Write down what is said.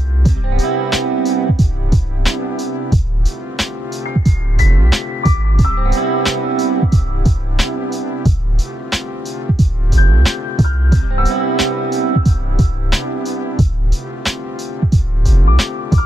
(no speech)